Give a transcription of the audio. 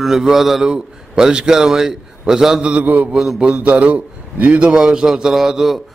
వివాదాలు పరిష్కారమై ప్రశాంతతకు పొందుతారు. జీవిత భాగస్వామి సలహాతో.